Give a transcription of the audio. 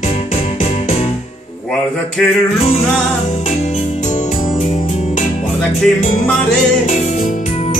Guarda che luna, guarda che mare.